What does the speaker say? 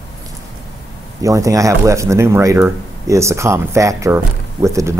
The only thing I have left in the numerator is the common factor with the